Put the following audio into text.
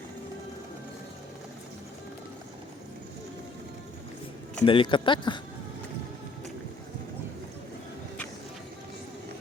Делікатека.